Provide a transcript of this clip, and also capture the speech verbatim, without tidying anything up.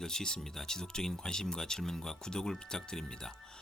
될 수 있습니다. 지속적인 관심과 질문과 구독을 부탁드립니다.